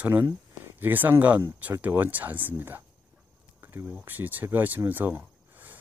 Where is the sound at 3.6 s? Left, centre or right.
Right.